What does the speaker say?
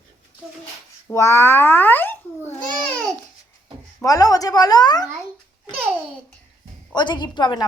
Y বলো, ও যে বলো, ও যে গিফট পাবে না।